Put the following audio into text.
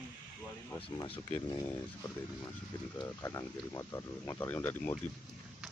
Terus masukin nih seperti ini, masukin ke kanan kiri motor. Motornya udah dimodif.